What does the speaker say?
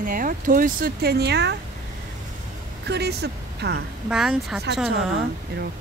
네요. 돌스테니아 크리스파 14,000원. 이렇게.